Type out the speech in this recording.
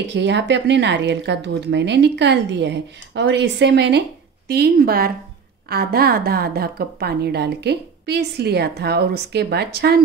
देखिए यहाँ पे अपने नारियल का दूध मैंने निकाल दिया है और इसे मैंने 3 बार आधा आधा आधा कप पानी डाल के पीस लिया था और उसके बाद छान।